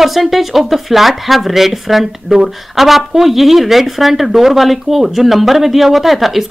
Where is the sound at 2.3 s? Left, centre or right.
Centre.